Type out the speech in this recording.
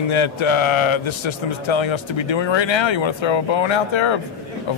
That this system is telling us to be doing right now? You want to throw a bone out there of